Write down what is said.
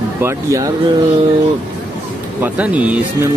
But यार पता नहीं इसमें।